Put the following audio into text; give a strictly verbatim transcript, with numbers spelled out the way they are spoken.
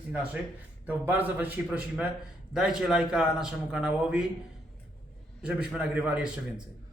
Naszych, to bardzo Was dzisiaj prosimy, dajcie lajka naszemu kanałowi, żebyśmy nagrywali jeszcze więcej.